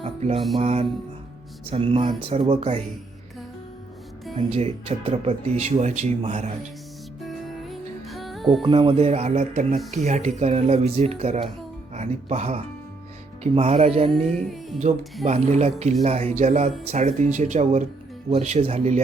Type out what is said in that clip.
आपला मान सन्मान सर्व काही म्हणजे छत्रपती शिवाजी महाराज. कोकणामध्ये आलात तर नक्की ह्या ठिकाणाला व्हिजिट करा आणि पहा की महाराजांनी जो बांधलेला किल्ला आहे, ज्याला 350च्या वर वर्ष झालेली.